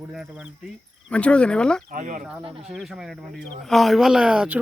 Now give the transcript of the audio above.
కూడినటువంటి మంచి రోజేనా ఇవాళ? చాలా విశేషమైనటువంటి యోగం. ఇవాళ.